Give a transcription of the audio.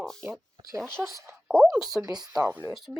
Я щас комп собі ставлю. Я собі.